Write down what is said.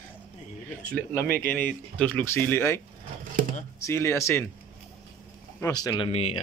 Lami kay ni tuslog sili ay. Sili asin. Mas nang lami.